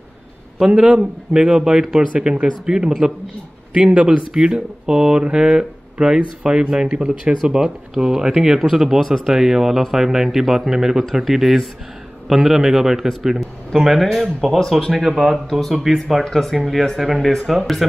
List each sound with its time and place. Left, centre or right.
0.7 s speech: centre
15.3 s speech: centre